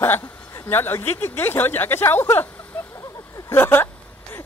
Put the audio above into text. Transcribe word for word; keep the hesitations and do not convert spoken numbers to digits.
Nhỏ lại ghét ghét ghét nhỏ sợ cái xấu.